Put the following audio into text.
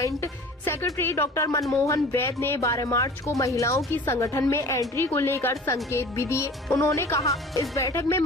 Secretary doctor Manmohan वैद ने 12 मार्च को महिलाओं की संगठन में एंट्री को लेकर संकेत भी दिए। उन्होंने कहा, इस बैठक में।